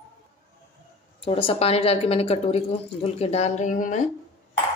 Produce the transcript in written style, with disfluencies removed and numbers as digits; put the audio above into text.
थोड़ा सा पानी डाल के मैंने कटोरी को धुल के डाल रही हूँ मैं।